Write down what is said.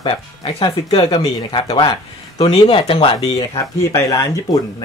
แบบ action figure ก็มีนะครับ แต่ว่าตัวนี้เนี่ยจังหวะดีนะครับพี่ไปร้านญี่ปุ่น